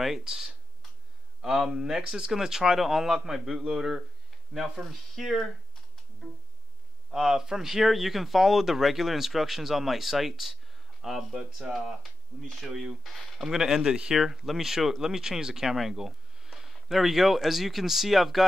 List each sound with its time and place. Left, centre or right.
0.2 s speech: centre
5.2 s speech: centre
7.1 s speech: centre
12.6 s speech: centre
13.8 s speech: right
14.1 s speech: centre
16.0 s a sound: centre
16.9 s speech: centre